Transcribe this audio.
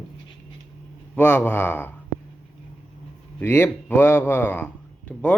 বাবা রে বাবা, বড়।